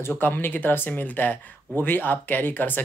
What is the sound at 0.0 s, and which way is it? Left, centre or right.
Speech, left.